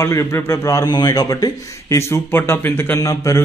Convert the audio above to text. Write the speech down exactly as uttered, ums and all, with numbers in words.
ఎప్పుడెప్పుడే ప్రారంభమయ్యాయి కాబట్టి ఈ సూపర్ టాప్ ఇంతకన్నా పెరుగు.